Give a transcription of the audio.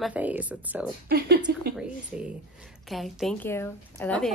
My face. It's crazy. Okay, thank you. I love you.